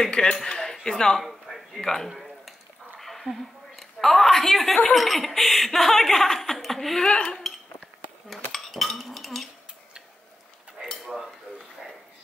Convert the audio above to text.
Good. It's not gone. Oh, are you? No, God.